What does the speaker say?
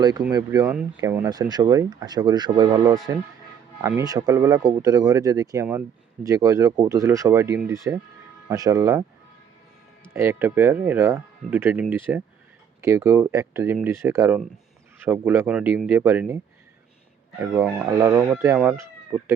আলাইকুম এভরিওয়ান, কেমন আছেন সবাই? আশা করি সবাই ভালো আছেন। আমি সকালবেলা কবুতরের ঘরে যে দেখি আমার যে কয়জোড়া কবুতর ছিল সবাই ডিম দিছে, মাশাআল্লাহ। এই একটা পেয়ার, এরা দুইটা ডিম দিছে, কেউ কেউ একটা ডিম দিছে, কারণ সবগুলো এখনো ডিম দিয়ে পারেনি। এবং আল্লাহর রহমতে আমার প্রত্যেক।